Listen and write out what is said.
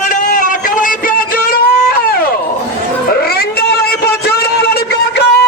ఒకవైపే చూడు, రెండో వైపు చూడాలనుకోకు.